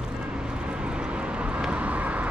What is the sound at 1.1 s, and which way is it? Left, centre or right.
Vehicle, right.